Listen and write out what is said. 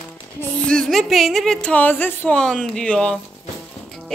Süzme peynir ve taze soğan diyor.